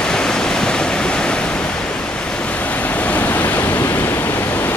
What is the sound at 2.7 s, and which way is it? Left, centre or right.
Waves, left.